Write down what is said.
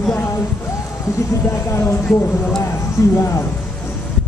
Guys, to get you back out on tour for the last 2 hours.